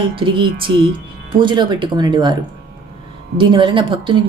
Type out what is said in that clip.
తిరిగి ఇచ్చి పూజలో పెట్టుకోమనడివారు. దీనివలన భక్తునికి